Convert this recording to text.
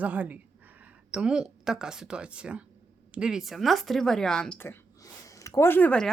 Взагалі. Тому така ситуація. Дивіться, в нас три варіанти. Кожний варіант.